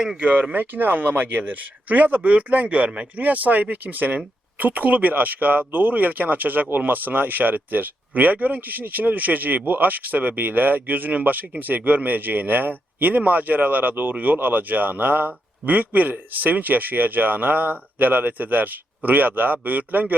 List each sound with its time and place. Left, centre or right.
0.2 s speech: right
0.5 s speech: right